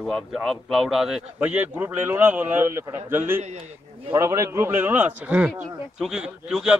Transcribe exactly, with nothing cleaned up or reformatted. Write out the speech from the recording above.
आप आप क्लाउड आ गए भैया, एक ग्रुप ले लो ना, बोलना जल्दी फटाफट एक ग्रुप ले लो ना, क्योंकि क्योंकि।